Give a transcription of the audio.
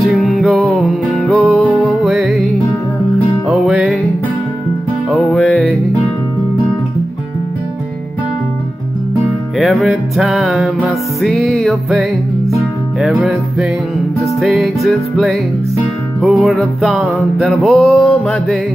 You go, go away, away, away. Every time I see your face, everything just takes its place. Who would have thought that of all my days?